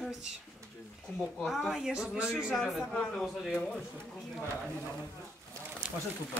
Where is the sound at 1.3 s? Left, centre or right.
Centre.